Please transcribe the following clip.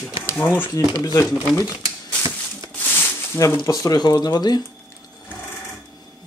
Ложки не обязательно помыть. Я буду под струей холодной воды.